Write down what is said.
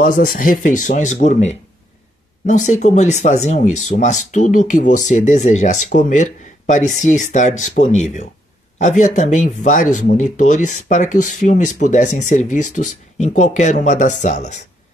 Refeições gourmet. Não sei como eles faziam isso, mas tudo o que você desejasse comer parecia estar disponível. Havia também vários monitores para que os filmes pudessem ser vistos em qualquer uma das salas.